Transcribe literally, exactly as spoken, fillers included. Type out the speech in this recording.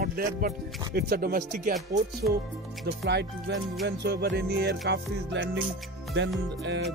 There, but it's a domestic airport, so the flight, when whensoever any aircraft is landing, then uh,